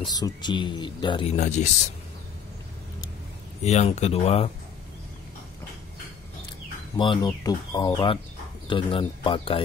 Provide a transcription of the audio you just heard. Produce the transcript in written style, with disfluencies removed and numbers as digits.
Suci dari najis. Yang kedua, menutup aurat dengan pakaian.